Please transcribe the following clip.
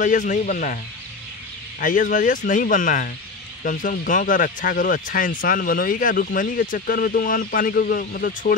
IAS नहीं बनना है, IAS YAS नहीं बनना है, कम से कम गांव का रक्षा करो, अच्छा इंसान बनो। ये क्या रुकमणी के चक्कर में तुम अन्न पानी को मतलब छोड़।